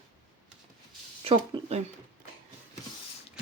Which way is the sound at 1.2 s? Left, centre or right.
Centre.